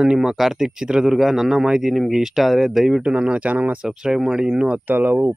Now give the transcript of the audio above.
ನಿಮ್ಮ ಕಾರ್ತಿಕ್ ಚಿತ್ರದುರ್ಗ. ನನ್ನ ಮಾಹಿತಿ ನಿಮಗೆ ಇಷ್ಟ ಆದರೆ ದಯವಿಟ್ಟು ನನ್ನ ಚಾನಲ್ನ ಸಬ್ಸ್ಕ್ರೈಬ್ ಮಾಡಿ. ಇನ್ನೂ ಹತ್ತು ಹಲವು.